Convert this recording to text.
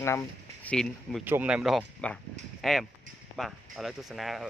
ឆ្នាំស៊ីនមួយជុំតែម្ដងបាទអែមបាទឥឡូវទស្សនា។